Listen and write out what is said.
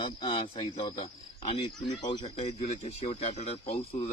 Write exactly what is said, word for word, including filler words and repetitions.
सांगितला होता. आणि तुम्ही पाहू शकता, हे जुलैच्या शेवटच्या आठवड्यात पाऊस सुरू.